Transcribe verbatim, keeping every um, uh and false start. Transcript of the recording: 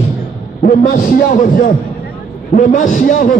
Le Mashiach revient. Le Mashiach revient.